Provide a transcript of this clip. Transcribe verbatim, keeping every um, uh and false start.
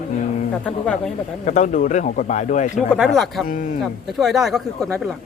อืม ครับท่านผู้ว่าก็ให้ประสานงาน ก็ต้องดูเรื่องของกฎหมายด้วยใช่ไหม ดูกฎหมายเป็นหลักครับ อืม ครับจะช่วยได้ก็คือกฎหมายเป็นหลัก